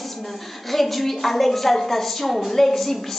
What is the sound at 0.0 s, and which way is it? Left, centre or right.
A woman's voice, centre.